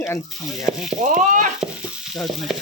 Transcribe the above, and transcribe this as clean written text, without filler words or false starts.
อันเขียง โอ้ย